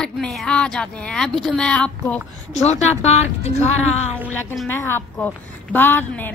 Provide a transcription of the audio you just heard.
में आ जाते हैं। अभी तो मैं आपको छोटा पार्क दिखा रहा हूँ, लेकिन मैं आपको बाद में।